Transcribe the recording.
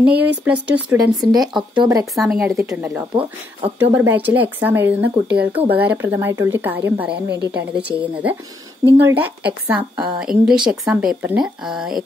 NIOS +2 സ്റ്റുഡൻസിന്റെ October exam ഇങ്ങ് എടുത്തിട്ടുണ്ടല്ലോ. അപ്പോൾ October ബാച്ചിലെ exam എഴുതുന്ന കുട്ടികൾക്ക് ഉപകാരപ്രദമായിട്ടുള്ളൊരു കാര്യം പറയാൻ വേണ്ടിയിട്ടാണ് ഇത് ചെയ്യുന്നത്. നിങ്ങളുടെ exam English exam പേപ്പറിന്